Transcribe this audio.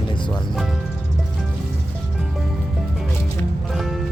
ในสวน